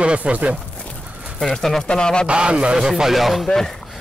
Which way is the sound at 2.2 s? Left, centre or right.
Right.